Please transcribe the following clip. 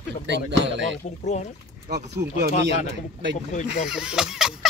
ដេញដល់ បងពងព្រោះ ក៏ក្រសួងព័ត៌មាន ដេញឃើញបងពងព្រោះ។